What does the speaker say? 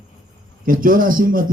કે 84માંથી.